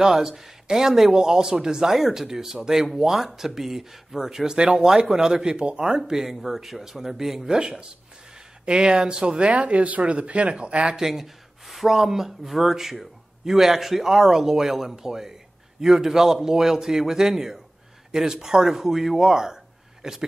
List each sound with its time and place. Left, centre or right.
0.0 s speech: centre
11.0 s speech: centre